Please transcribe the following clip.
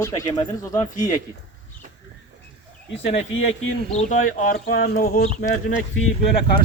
Nohut ekemediniz, o zaman fi ekin. Bir sene fi ekin, buğday, arpa, nohut, mercimek, fi böyle karışık.